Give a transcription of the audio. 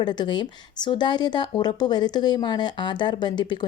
പ്പെടുത്തുകയും സുതാര്യത ഉറപ്പുവരുത്തുകയുമാണ് ആധാർ ബന്ധിപ്പിക്കുന്ന.